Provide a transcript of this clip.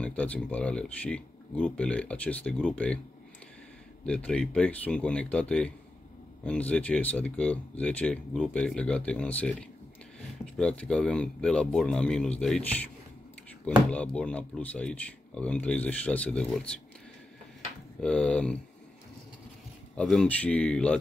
Conectați în paralel și aceste grupe de 3P sunt conectate în 10S, adică 10 grupe legate în serie. Și practic avem de la borna minus de aici și până la borna plus aici avem 36 de volți. Avem și la